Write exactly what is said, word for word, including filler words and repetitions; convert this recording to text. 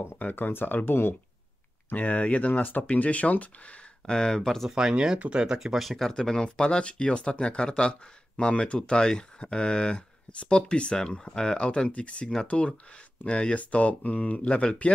e, końca albumu. jeden na sto pięćdziesiąt. E, bardzo fajnie. Tutaj takie właśnie karty będą wpadać. I ostatnia karta mamy tutaj e, z podpisem e, Authentic Signature. Jest to mm, level pierwszy.